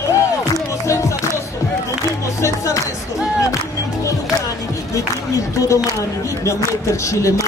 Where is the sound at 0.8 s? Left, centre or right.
Left.